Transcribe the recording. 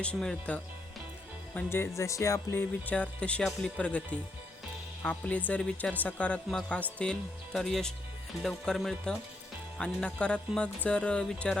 यश मिळतं. म्हणजे जसे आपले विचार तशी आपली प्रगती. आपले जर विचार सकारात्मक असतील तर यश लवकर मिळतं आणि नकारात्मक जर विचार.